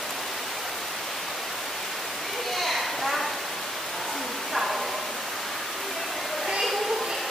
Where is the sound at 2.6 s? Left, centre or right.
Centre.